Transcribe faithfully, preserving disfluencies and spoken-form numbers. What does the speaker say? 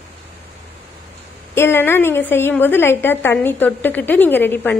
இல்லைன்னா நீங்கள் செய்யும்போது லைட்டாக தண்ணி தொட்டுக்கிட்டு நீங்கள் ரெடி பண்ணி.